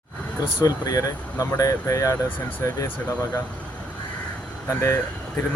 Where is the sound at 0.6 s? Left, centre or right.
Left.